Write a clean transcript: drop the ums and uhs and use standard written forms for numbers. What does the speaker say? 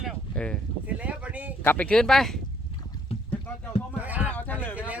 เออ เสร็จแล้ววันนี้ กลับไปคืนไป ตอนเจ้าโทรมาเอาเฉลยไป